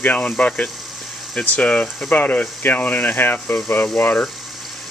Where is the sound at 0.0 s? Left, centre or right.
Left.